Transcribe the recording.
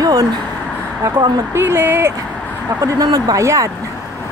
Yun. Ako ang nagpili. Ako din ang nagbayad.